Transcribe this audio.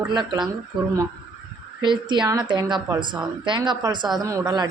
உருளைக்கிழங்கு குருமா, ஹெல்த்தியான தேங்காய் பால் சாதம். தேங்காய் பால் சாதம் உடல்.